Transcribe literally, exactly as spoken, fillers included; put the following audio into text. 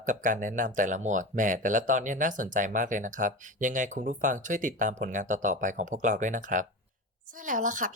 กับการแนะนำแต่ละหมวดแหมแต่ละตอนเนี่ยน่าสนใจมากเลยนะครับ ยังไงคุณผู้ฟังช่วยติดตามผลงานต่อๆไปของพวกเราด้วยนะครับ ใช่แล้วล่ะค่ะ